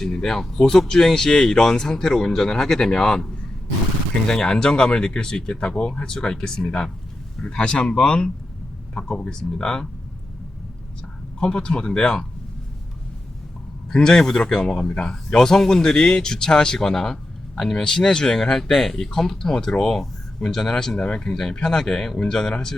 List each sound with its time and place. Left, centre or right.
0.0 s speech: centre
4.3 s speech: centre
7.4 s speech: left
11.3 s speech: centre
13.9 s speech: centre